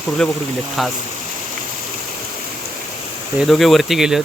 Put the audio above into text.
कुर्ले पकडू गेलेत खास. ते दोघे वरती गेले.